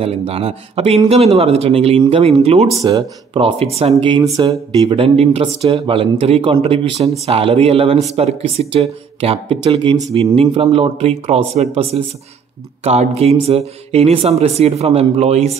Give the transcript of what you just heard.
എന്താണ്? അപ്പോൾ income എന്ന് പറഞ്ഞിട്ടുണ്ടെങ്കിൽ income includes profits and gains, dividend interest, voluntary contribution, salary allowance perquisite, capital gains, winning from lottery, crossword puzzles, card games, any sum received from employees.